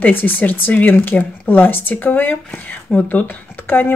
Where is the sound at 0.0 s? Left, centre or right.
Left.